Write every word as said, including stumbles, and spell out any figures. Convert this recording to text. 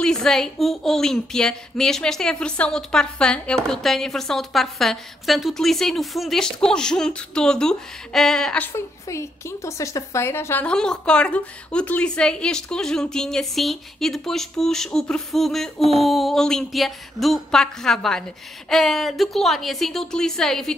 Utilizei o Olímpia mesmo, esta é a versão Eau de Parfum, é o que eu tenho, a versão Eau de Parfum. Portanto, utilizei no fundo este conjunto todo, uh, acho que foi, foi quinta ou sexta-feira, já não me recordo, utilizei este conjuntinho assim e depois pus o perfume, o Olímpia, do Paco Rabanne. Uh, de colónias ainda utilizei a